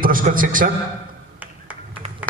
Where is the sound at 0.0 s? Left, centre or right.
Right.